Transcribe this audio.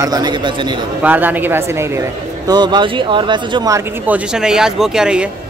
बारदाने के पैसे नहीं ले रहे। बारदाने के पैसे नहीं ले रहे। तो बाबूजी, और वैसे जो मार्केट की पोजीशन रही है आज वो क्या रही है?